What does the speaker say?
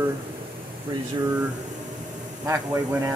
Freezer, microwave went out.